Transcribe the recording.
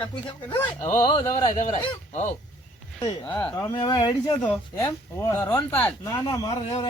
પૂછ્યા વગર જવાય? હો હો, દવરાય દવરાય હો. હા. તો અમે હવે હેડી છે તો. એમ તો રોન પાલ. ના ના, મારે રેવરાય.